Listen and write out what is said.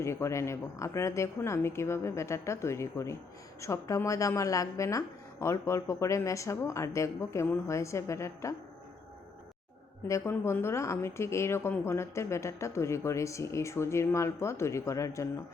তৈরি করে নেব। আপনারা দেখুন আমি কিভাবে ব্যাটারটা তৈরি করি। সবটা ময়দা আমার লাগবে না, অল্প অল্প করে মেশাবো আর দেখব কেমন হয়েছে ব্যাটারটা। দেখুন বন্ধুরা, আমি ঠিক এই রকম ঘনত্বের ব্যাটারটা তৈরি করেছি এই সুজির মালপোয়া তৈরি করার জন্য।